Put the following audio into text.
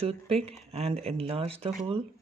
Toothpick and enlarge the hole.